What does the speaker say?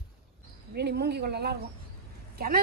பிரியாணி மூங்கி கொள்ளலாம் இருக்கும். கிணறு.